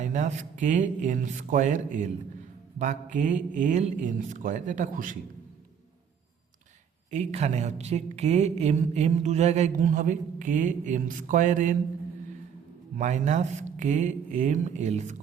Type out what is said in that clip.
Minus K N square L বা কে L N square, যেটা খুশি। এইখানে হচ্ছে K M, M দু জায়গায় গুণ হবে, K M square N minus K M L.